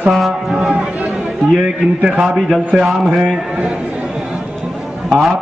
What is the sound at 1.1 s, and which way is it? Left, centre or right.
Chatter, centre.